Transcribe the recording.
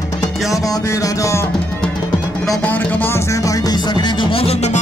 کیا بات ہے، راجہ نعمان کمار صاحب اج دی سکرین دے معزز مہمان۔